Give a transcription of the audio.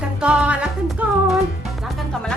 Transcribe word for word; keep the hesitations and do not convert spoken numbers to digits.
กันก่อนรักกันก่อนรักกันก่อนมารัก